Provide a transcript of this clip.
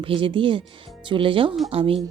ভেজে দিয়ে চলে যাও, আমি।